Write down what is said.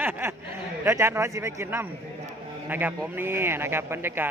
เดี๋ยวอาจารย์ร้อยสิไปกินน้ำนะครับผมนี่นะครับ บรรยากาศ